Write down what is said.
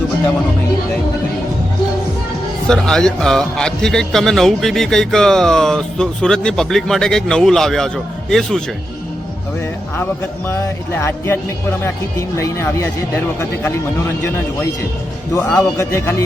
બતાવવાનો અમે પ્રયત્ન કર્યો છે. સર, આજથી કંઈક તમે નવું કંઈ બી કંઈક સુરતની પબ્લિક માટે કંઈક નવું લાવ્યા છો, એ શું છે? હવે આ વખતમાં એટલે આધ્યાત્મિક પર અમે આખી ટીમ લઈને આવ્યા છે. દર વખતે ખાલી મનોરંજન જ હોય છે, તો આ વખતે ખાલી.